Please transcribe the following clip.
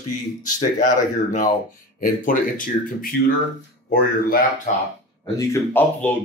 Stick out of here now and put it into your computer or your laptop, and you can upload.